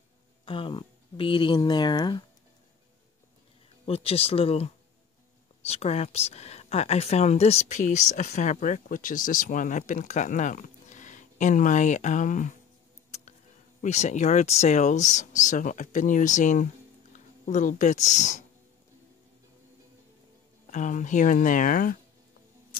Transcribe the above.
beading there with just little scraps. I found this piece of fabric, which is this one I've been cutting up in my recent yard sales. So I've been using little bits here and there.